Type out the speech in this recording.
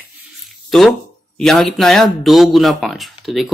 तो यहां कितना आया 2 गुना 5। तो देखो।